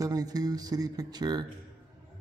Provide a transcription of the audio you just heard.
72 city picture.